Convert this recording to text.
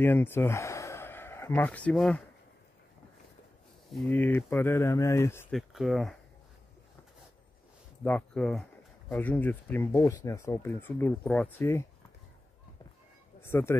Experiență maximă. Părerea mea este că dacă ajungeți prin Bosnia sau prin sudul Croației, să treceți.